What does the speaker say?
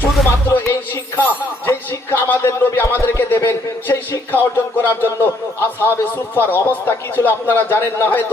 শুধুমাত্র এই শিক্ষা, যেই শিক্ষা আমাদের নবী আমাদেরকে দেবেন, সেই শিক্ষা অর্জন করার জন্য আসহাবে সুফফার অবস্থা কি ছিল আপনারা জানেন না হয়তো।